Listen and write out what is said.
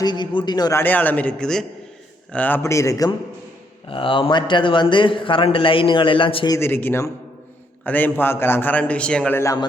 TV பூட்டின ஒரு அடையாளம் இருக்குது. அப்படி இருக்கும். மற்றது வந்து கரண்ட் லைனுகள் எல்லாம் செய்திருக்கணும், அதையும் பார்க்கலாம். கரண்ட் விஷயங்கள் எல்லாம்.